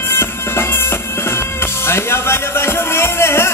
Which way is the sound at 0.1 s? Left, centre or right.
Left.